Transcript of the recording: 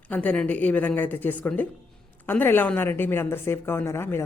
అంతేనండి, ఈ విధంగా అయితే చేసుకోండి. అందరూ ఎలా ఉన్నారండి? మీరు అందరు సేఫ్గా ఉన్నారా? మీరు?